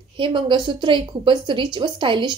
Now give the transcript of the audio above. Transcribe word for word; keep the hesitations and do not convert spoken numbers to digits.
हे मंगळसूत्रही खूपच रिच व स्टायलिश.